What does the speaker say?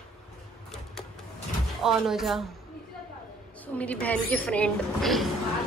On हो जा। सो मेरी बहन की फ्रेंड।